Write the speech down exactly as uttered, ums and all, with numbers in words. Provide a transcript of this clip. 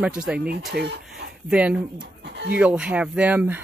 Much as they need to. Then you'll have them.